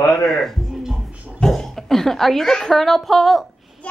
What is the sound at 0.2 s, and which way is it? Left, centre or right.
Speech, centre.